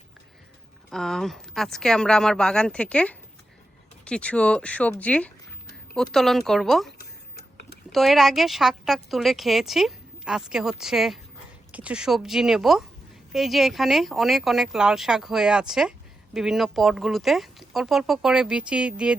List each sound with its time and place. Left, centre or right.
0.9 s speech: centre
7.0 s a sound: left
7.9 s speech: centre